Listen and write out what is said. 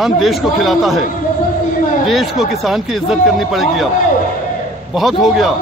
देश को खिलाता है, देश को किसान की इज्जत करनी पड़ेगी। अब बहुत हो गया।